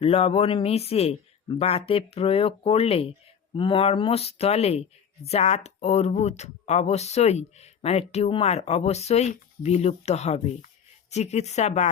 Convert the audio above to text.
লবণ মিশিয়ে বাতে প্রয়োগ করলে মর্মস্থলে জাত অর্বুদ অবশ্যই, মানে টিউমার অবশ্যই বিলুপ্ত হবে। চিকিৎসা।